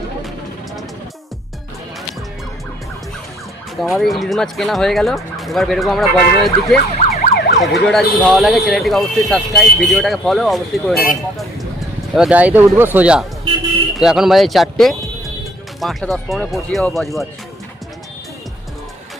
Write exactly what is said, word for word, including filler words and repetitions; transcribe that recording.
তো আমাদের ইলিশ মাছ কেনা হয়ে গেল, এবার বেরোবো আমরা বজবজের দিকে। তো ভিডিওটা যদি ভালো লাগে চ্যানেলটিকে অবশ্যই সাবস্ক্রাইব, ভিডিওটাকে ফলো অবশ্যই করে নেবেন। এবার গাড়িতে উঠবো সোজা। তো এখন বাজে চারটে, পাঁচটা দশ পনেরো পৌঁছে যাবো বজবজ।